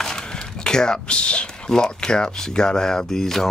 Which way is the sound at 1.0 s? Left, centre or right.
Left.